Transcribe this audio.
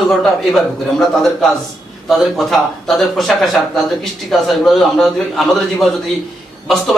অনুকরণটা এইভাবে করি আমরা, তাদের কাজ, তাদের কথা, তাদের পোশাক আশাক, তাদের কৃষ্টি কালচার, এগুলো আমরা আমাদের জীবনে যদি বাস্তব।